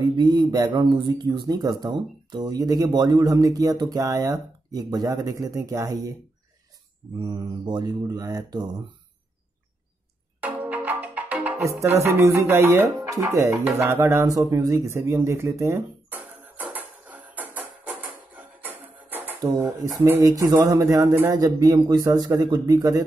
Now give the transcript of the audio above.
भी background music use नहीं करता हूँ। तो ये देखिए बॉलीवुड हमने किया तो क्या आया, एक बजा के देख लेते हैं क्या है ये। बॉलीवुड आया तो इस तरह से म्यूजिक आई है, ठीक है। ये रागा dance of music, इसे भी हम देख लेते हैं। तो इसमें एक चीज़ और हमें ध्यान देना है, जब भी हम कोई सर्च करें कुछ भी करें।